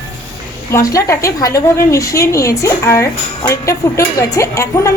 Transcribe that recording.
মশলাটাকে ভালোভাবে মিশিয়ে নিয়েছি আর অনেকটা ফুটেও গেছে। এখন আমি